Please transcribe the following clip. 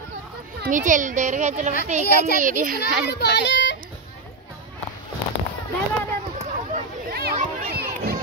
మీ చెల్లి దగ్గరికి వచ్చినప్పుడు తీక మీడియా.